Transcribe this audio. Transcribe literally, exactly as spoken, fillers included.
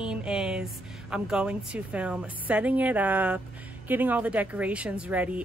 Is I'm going to film setting it up, getting all the decorations ready.